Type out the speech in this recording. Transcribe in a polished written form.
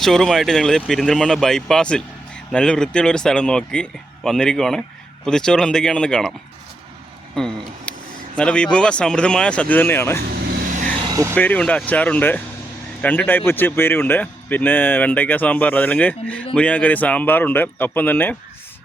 ചോറുമായിട്ട് ഞങ്ങൾ പെരിന്തൽമണ്ണ ബൈപ്പാസിൽ നല്ല വൃത്തിയുള്ളൊരു സ്ഥലം നോക്കി വന്നിരിക്കുവാണ്. പൊതിച്ചോറ് എന്തൊക്കെയാണെന്ന് കാണാം. നല്ല വിഭവ സമൃദ്ധമായ സദ്യ തന്നെയാണ്. ഉപ്പേരിയുണ്ട്, അച്ചാറുണ്ട്, രണ്ട് ടൈപ്പ് ഉപ്പേരിയുണ്ട്. പിന്നെ വെണ്ടയ്ക്ക സാമ്പാർ, അതല്ലെങ്കിൽ മുരിങ്ങാക്കറി സാമ്പാറുണ്ട്. ഒപ്പം തന്നെ.